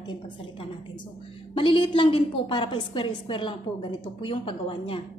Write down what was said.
Pagsalita natin. So, maliliit lang din po para pa square-square lang po. Ganito po yung paggawa niya.